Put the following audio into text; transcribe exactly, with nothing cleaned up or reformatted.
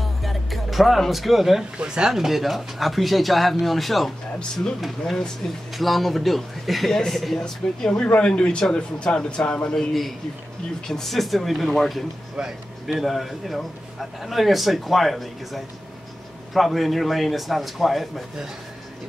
Prime, what's good, man? What's happening, big dog? I appreciate y'all having me on the show. Absolutely, man. It's, it, It's long overdue. yes, yes, but you know, we run into each other from time to time. I know you, Indeed. you've, you've consistently been working. Right. Been, uh, you know, I, I'm not even gonna say quietly, because I probably in your lane it's not as quiet, but Yeah.